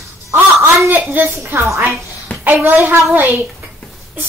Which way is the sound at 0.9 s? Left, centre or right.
Right.